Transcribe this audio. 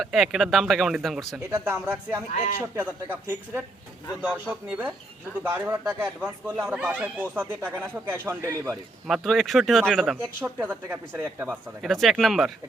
এক, এটার দামটা কেমন নির্ধারণ করছেন? এটার দাম রাখছি আমি 61,000 টাকা ফিক্সড রেট। যে দর্শক নিবে শুধু গাড়ি ভাড়ার টাকা অ্যাডভান্স করলে আমরা বাসায় পৌঁছা দিয়ে টাকা নিয়ে আসবো, cash on delivery. মাত্র 61,000 টাকার দাম। 61,000 টাকা পিসের একটা বাচ্চা দেখা। এটা হচ্ছে এক নাম্বার।